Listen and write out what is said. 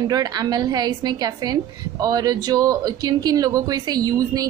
100 ml है इसमें caffeine. और जो किन किन लोगों को इसे यूज़ नहीं